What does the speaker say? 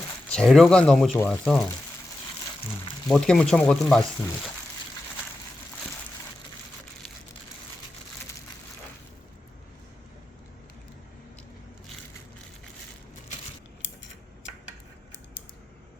재료가 너무 좋아서 뭐 어떻게 무쳐 먹어도 맛있습니다.